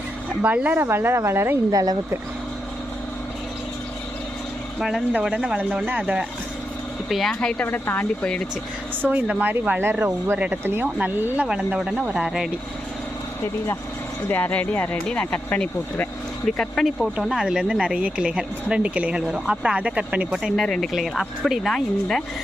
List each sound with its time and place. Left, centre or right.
0.4 s speech: right
0.8 s speech: right
1.7 s speech: right
4.8 s speech: centre
5.5 s speech: right
7.3 s speech: centre
7.7 s speech: left
9.0 s speech: right
11.4 s speech: centre
14.3 s speech: left
16.5 s speech: centre
17.4 s speech: centre
20.6 s speech: centre